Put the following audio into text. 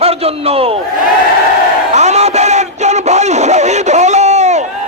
জন্য আমাদের একজন ভাই শহীদ হলো।